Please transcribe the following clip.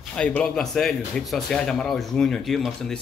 Aí, blog do Acélio, redes sociais de Amaral Júnior aqui, mostrando esse.